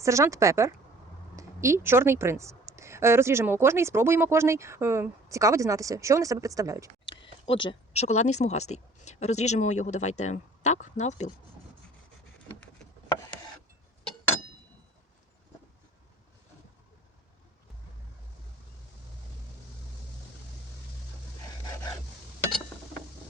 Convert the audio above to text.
Сержант Пеппер і Чорний принц. Розріжемо кожний, спробуємо кожний. Цікаво дізнатися, що вони себе представляють. Отже, шоколадний смугастий. Розріжемо його давайте так, навпіл.